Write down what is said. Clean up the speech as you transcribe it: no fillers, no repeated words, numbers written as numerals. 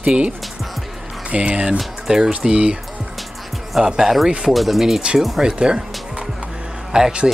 Steve. And there's the battery for the Mini 2 right there. I actually